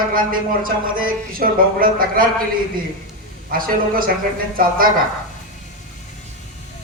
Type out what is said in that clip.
क्रांती मोर्चामध्ये किशोर भाऊकडे तक्रार केली होती. असे लोक संघटनेत चालता का?